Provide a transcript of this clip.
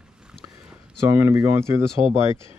So I'm going to be going through this whole bike.